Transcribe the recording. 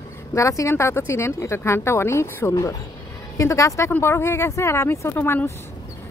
যারা চিনেন তারা তো চিনেন, এটা ঘ্রাণটা অনেক সুন্দর। কিন্তু গাছটা এখন বড় হয়ে গেছে, আর আমি ছোট মানুষ।